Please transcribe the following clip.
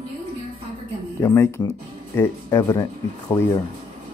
They're making it evidently clear.